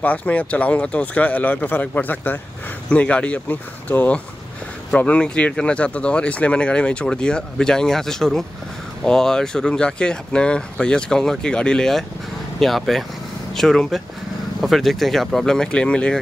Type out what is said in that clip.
पास में ही अब चलाऊंगा तो उसका एलॉय पे फ़र्क पड़ सकता है, नई गाड़ी अपनी, तो प्रॉब्लम नहीं क्रिएट करना चाहता था और इसलिए मैंने गाड़ी वहीं छोड़ दिया। अभी जाएंगे यहाँ से शोरूम, और शोरूम जाके अपने भैया से कहूँगा कि गाड़ी ले आए यहाँ पे शोरूम पे, और फिर देखते हैं क्या प्रॉब्लम है, क्लेम मिलेगा।